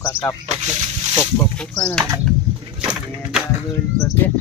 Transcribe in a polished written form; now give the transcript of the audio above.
કાપવા છે, કોક કોક ને બાજુ પર.